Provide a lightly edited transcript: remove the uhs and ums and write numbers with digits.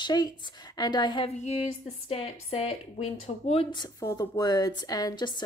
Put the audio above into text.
Sheets, and I have used the stamp set Winter Woods for the words, and just so